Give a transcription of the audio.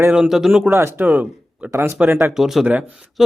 ಇರುವಂಥದ್ದನ್ನು ಕೂಡ ಅಷ್ಟು ಟ್ರಾನ್ಸ್ಪರೆಂಟ್ ಆಗಿ ತೋರಿಸಿದ್ರೆ ಸೊ.